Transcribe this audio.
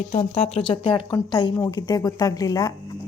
ಅಂತ ಅದ್ರ ಜೊತೆ ಆಡ್ಕೊಂಡು ಟೈಮ್ ಹೋಗಿದ್ದೆ ಗೊತ್ತಾಗಲಿಲ್ಲ.